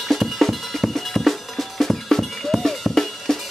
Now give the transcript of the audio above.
(no speech)